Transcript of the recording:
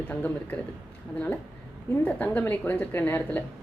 தங்கம் இருக்கிறது. அதனால் இந்த தங்கம் விலை குறைஞ்சிருக்கிற நேரத்தில்.